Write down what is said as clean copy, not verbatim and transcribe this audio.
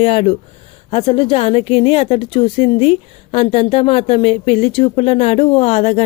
అసలు జానకిని అతడు చూసింది అంతంత మాత్రమే. పెళ్లి చూపుల నాడు ఓ అరగంట.